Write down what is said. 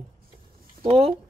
또.